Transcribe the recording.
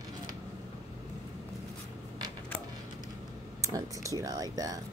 That's cute. I like that.